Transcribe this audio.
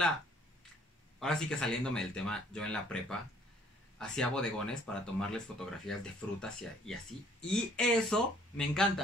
Ahora sí que saliéndome del tema, yo en la prepa hacía bodegones para tomarles fotografías de frutas y así. Y eso me encanta.